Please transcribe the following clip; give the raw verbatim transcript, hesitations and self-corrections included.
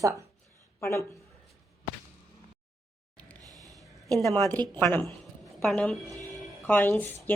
பணம், இந்த மாதிரி பணம் பணம் காயின்ஸ்.